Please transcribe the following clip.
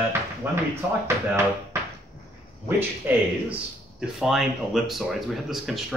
When we talked about which A's define ellipsoids, we had this constraint.